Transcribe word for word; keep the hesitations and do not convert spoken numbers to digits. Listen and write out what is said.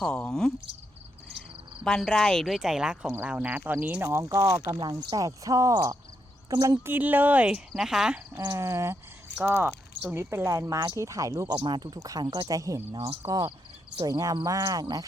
ของ บ้านไร่ด้วยใจรักของเรานะ ตอนนี้น้องก็กำลังแตกช่อ กำลังกินเลยนะคะเออก็ตรงนี้เป็นแลนด์มาร์คที่ถ่ายรูปออกมาทุกๆ ครั้งก็จะเห็นเนาะก็สวยงามมากนะคะ